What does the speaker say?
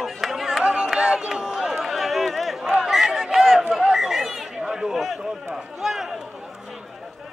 Rado, ascolta.